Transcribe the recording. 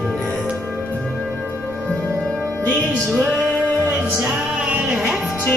These words I'd have to.